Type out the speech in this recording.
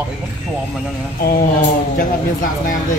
អីមកជាប់អញ្ចឹងណា អូអញ្ចឹងអត់មានស្លាកស្នាមទេ។